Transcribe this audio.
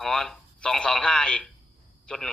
อ๋อ 225 อีกชุดหนึ่ง